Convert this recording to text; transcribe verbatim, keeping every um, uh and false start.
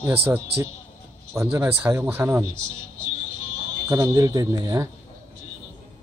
집 완전하게 사용하는 그런 일도 있네요.